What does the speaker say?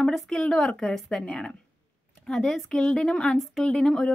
നമ്മുടെ skilled workers തന്നെയാണ്. അത് സ്കിൽഡിനും അൺസ്കിൽഡിനും ഒരു